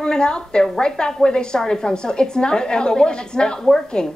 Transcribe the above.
Help, they're right back where they started from. So it's not helping and it's not working.